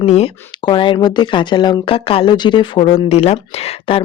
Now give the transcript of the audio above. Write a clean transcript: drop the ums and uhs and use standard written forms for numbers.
নিয়ে কড়াইয়ের মধ্যে কাঁচা লঙ্কা, কালো জিরে ফোড়ন দিলাম। তার